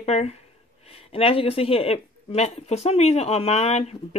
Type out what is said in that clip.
And as you can see here, it for some reason on mine,